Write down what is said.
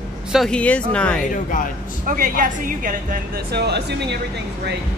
So he is 9. Burrito got Okay, yeah, so you get it then. So assuming everything's right.